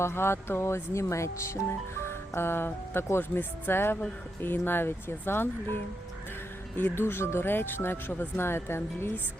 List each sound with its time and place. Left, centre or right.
0.0 s speech: left
6.7 s speech: left